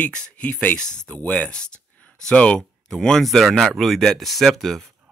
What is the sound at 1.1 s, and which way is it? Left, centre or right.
Speech, left.